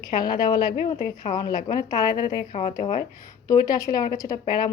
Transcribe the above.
খেলনা দেওয়া লাগবে এবং তাকে খাওয়ানো লাগবে, মানে তাড়াতাড়ি তাকে খাওয়াতে হয়। তো ওইটা আসলে আমার কাছে একটা প্যারা।